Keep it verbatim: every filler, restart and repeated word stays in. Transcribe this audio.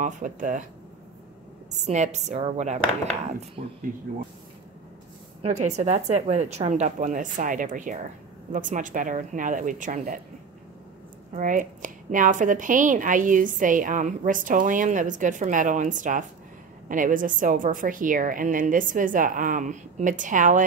Off with the snips or whatever you have. Okay, so that's it with it trimmed up on this side over here. It looks much better now that we've trimmed it. All right. Now for the paint, I used a um, Rust-Oleum that was good for metal and stuff, and it was a silver for here. And then this was a um, metallic.